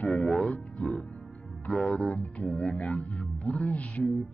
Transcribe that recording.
Toalete, garantovano i brzo.